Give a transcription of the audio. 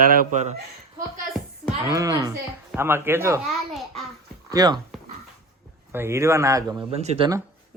તારા ઉપર. ફોકસ મારા ઉપર છે. આમાં કેજો. કયો ભાઈ હીરવા ના ગમે બંસી તને?